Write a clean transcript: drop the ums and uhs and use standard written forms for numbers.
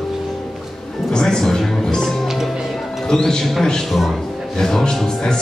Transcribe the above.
Вы знаете, уважаемые гости, кто-то считает, что для того, чтобы стать